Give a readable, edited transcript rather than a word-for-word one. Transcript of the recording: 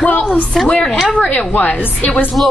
Well, wherever it was, it was